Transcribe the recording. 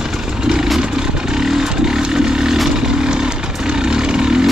(no speech)